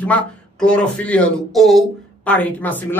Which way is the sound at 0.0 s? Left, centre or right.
Centre.